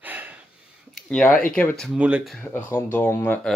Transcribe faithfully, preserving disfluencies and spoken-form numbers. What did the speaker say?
Ja, ik heb het moeilijk rondom.